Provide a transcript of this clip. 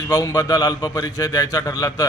भाऊंबद्दल अल्पपरिचय द्यायचा ठरला तर.